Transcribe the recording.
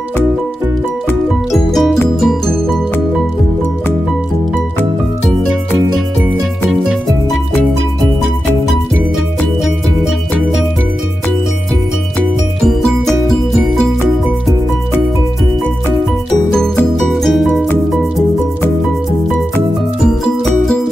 (no speech)